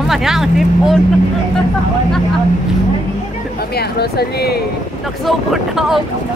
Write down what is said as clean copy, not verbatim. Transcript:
Mamaya ang sipon. Mamaya, Rosalie. Nagsugod na ako.